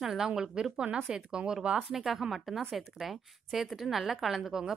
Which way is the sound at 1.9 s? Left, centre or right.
Centre.